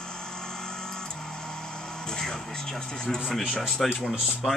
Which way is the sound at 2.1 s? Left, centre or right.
Centre.